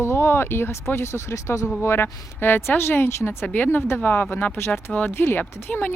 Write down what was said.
Було, і Господь Ісус Христос говорить, ця жінка, ця бідна вдова, вона пожертвувала дві лепти, дві.